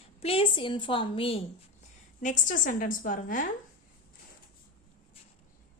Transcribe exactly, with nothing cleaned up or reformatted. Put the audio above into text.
Please inform me. Next sentence பாருங்கள்.